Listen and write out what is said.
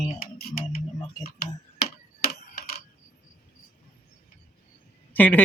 Meron umakyat na.